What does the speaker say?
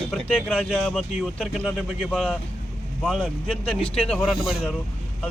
ಪ್ರತ್ಯೇಕ ರಾಜ್ಯ ಮತ್ತು ಈ ಉತ್ತರ ಕರ್ನಾಟಕ ಬಗ್ಗೆ ಭಾಳ ಭಾಳ ಅತ್ಯಂತ ನಿಷ್ಠೆಯಿಂದ ಹೋರಾಟ ಮಾಡಿದರು.